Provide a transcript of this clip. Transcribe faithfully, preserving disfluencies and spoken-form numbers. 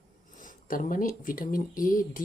তার মানে vitamin A, D.